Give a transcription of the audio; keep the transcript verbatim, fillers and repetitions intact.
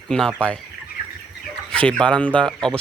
না পায়। সেই বারান্দা অবশ্য।